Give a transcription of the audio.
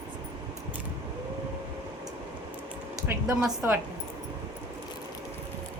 एकदम मस्त वाटतं.